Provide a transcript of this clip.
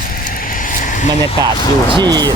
บรรยากาศอยู่ที่